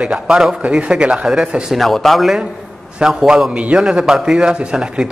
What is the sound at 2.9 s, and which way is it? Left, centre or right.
A man's voice, centre.